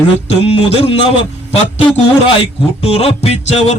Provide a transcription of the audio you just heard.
എഴുത്തും മുതിർന്നവർ 10 കൂറായി കൂട്ടുറപ്പിച്ചവർ.